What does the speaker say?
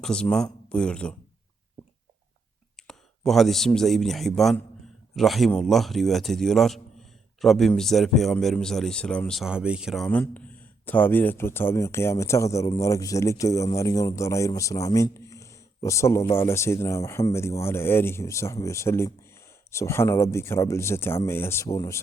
Kızma buyurdu. Bu hadisimize İbn Hibban rahimullah rivayet ediyorlar. Rabbim bizleri Peygamberimiz Aleyhisselam'ın, sahabe-i kiramın tabi et ve tabi'in kıyamete kadar onlara güzellikle uyanların yolundan ayırmasın. Amin. Ve sallallahu ala seyyidina Muhammed ve ala alihi ve sahbihi ve sellem. Subhane rabbike rabbil izzeti amma yasifun.